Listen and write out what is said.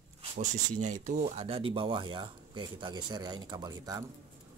Posisinya itu ada di bawah ya. Oke, kita geser ya, ini kabel hitam.